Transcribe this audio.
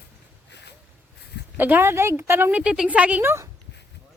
Daghan ay tanom ni Titing saging, no?